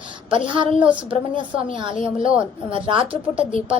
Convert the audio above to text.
పరిహారంలో సుబ్రహ్మణ్య స్వామి ఆలయంలో రాత్రిపూట దీపాలు.